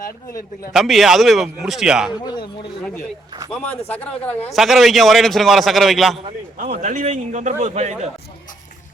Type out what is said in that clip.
தம்பி, அதுவே முடிச்சிட்டியா? மாமா, இந்த சக்கரை வைக்கிறாங்க. சக்கரை வைக்க ஒரே நிமிஷம் இருங்க, வர சக்கரை வைக்கலாம். ஆமா, தள்ளி வைங்க, இங்க வந்துற போது இது.